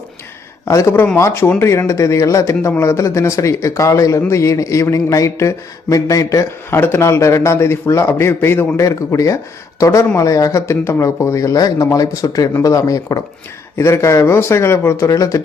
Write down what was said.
அதுக்கப்புறம் மார்ச் 1, 2 தேதிகளில் தென் தமிழகத்தில் தினசரி காலையிலேருந்து evening, night, mid night, அடுத்த நாள் 2ஆம் தேதி ஃபுல்லாக அப்படியே பெய்து கொண்டே இருக்கக்கூடிய தொடர் மழையாக தென் தமிழக பகுதிகளில் இந்த மழை சுற்று என்பது அமையக்கூடும். இதற்கு விவசாயிகளை பொறுத்தவரையில்.